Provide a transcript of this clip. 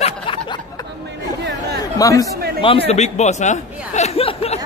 Mom's the big boss, huh? Yeah.